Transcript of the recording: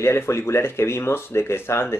Foliculares que vimos de que estaban